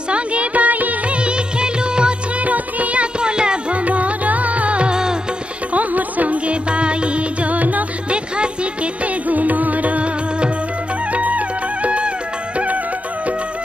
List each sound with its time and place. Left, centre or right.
0.1 s music: right
1.2 s music: right
2.4 s music: right
3.8 s music: right
9.0 s music: right
11.1 s music: right